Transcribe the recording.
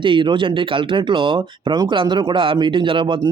ఈ రోజు అంటే కలెక్టరేట్లో ప్రముఖులందరూ కూడా మీటింగ్ జరగబోతుంది.